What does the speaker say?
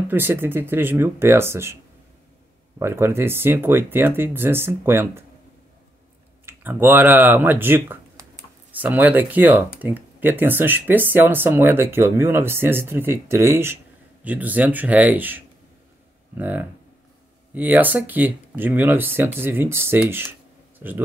173 mil peças. Vale 45, 80 e 250. Agora, uma dica. Essa moeda aqui, ó, tem que ter atenção especial nessa moeda aqui, ó, 1933 de 200 réis, né? E essa aqui, de 1926. Essas duas.